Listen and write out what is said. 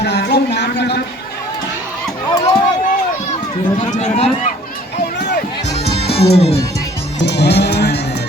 จากล่องน้ำนะครับ เชิญครับเชิญครับ โอ้